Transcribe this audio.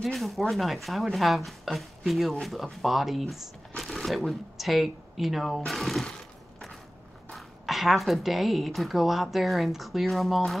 Do the Horde Nights, I would have a field of bodies that would take, you know, half a day to go out there and clear them all.